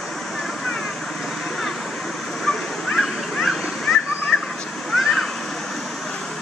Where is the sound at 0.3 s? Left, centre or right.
Centre.